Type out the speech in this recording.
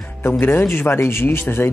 Então, grandes varejistas aí.